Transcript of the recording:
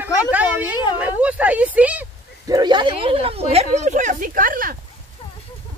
Me cae bien, me gusta, ahí sí. Pero ya de vos una mujer, yo no soy así, Carla.